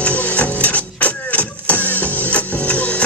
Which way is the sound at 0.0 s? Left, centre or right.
Left.